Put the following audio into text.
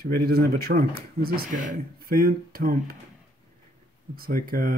Too bad he doesn't have a trunk. Who's this guy? Phantump. Looks like a